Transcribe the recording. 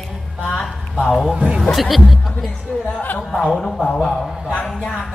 บาสเบา ไม่ได้ชื่อแล้ว น้องเบาน้องเบา ดังยาก